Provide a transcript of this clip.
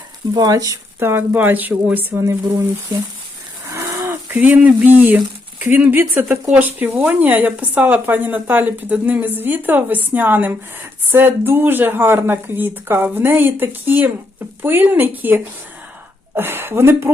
Бачу, так, бачу, ось вони, бруньки. Квінбі. Квінбі — це також півонія. Я писала пані Наталі під одним із відео весняним. Це дуже гарна квітка. В неї такі пильники, вони